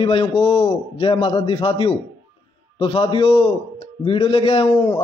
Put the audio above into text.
भाइयों को जय माता दी साथियों। तो साथियों वीडियो लेके आया हूँ।